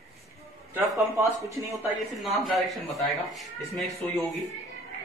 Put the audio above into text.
Trough compass कुछ नहीं होता, ये सिर्फ नॉर्थ डायरेक्शन बताएगा। इसमें एक सुई होगी।